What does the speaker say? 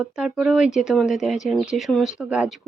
তারপরে ওই যে তোমাদের দেখাচ্ছিলাম যে সমস্ত গাছগুলো।